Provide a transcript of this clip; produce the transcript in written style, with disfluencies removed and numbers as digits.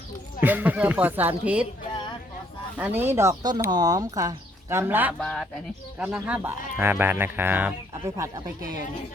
เป็นมะเขือปลอดสารพิษ อันนี้ดอกต้นหอมค่ะกำละ บาทอันนี้ กำละ5 บาท 5 บาทนะครับ เอาไปผัดเอาไปแกง